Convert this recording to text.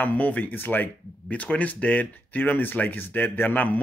moving. It's like Bitcoin is dead, Ethereum is like it's dead. They're not moving.